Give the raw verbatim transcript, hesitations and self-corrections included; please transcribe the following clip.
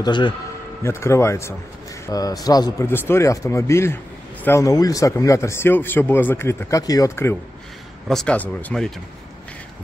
Даже не открывается. Сразу предыстория. Автомобиль стоял на улице, аккумулятор сел, все было закрыто. Как я ее открыл? Рассказываю, смотрите.